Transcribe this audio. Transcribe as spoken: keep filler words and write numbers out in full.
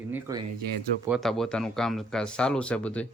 નીકળીને જે જો પોતા બોતાનું કામ ચાલુ છે બધું.